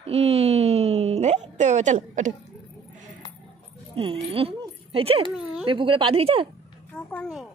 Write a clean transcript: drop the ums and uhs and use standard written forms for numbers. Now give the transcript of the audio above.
এই তো চলো ওঠো। হয়েছে? তুমি পুকুরে পা ধুইছ?